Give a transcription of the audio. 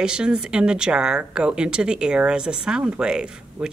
Vibrations in the jar go into the air as a sound wave, which